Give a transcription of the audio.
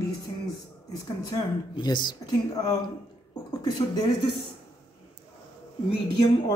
These things is concerned, Yes. I think, okay, so there is this medium or